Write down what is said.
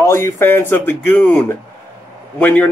All you fans of the Goon, when you're